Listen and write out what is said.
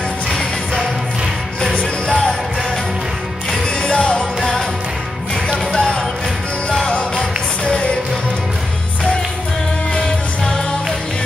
Jesus. Let your life down, give it all now. We got found in the love of the Savior. Set free the love of you.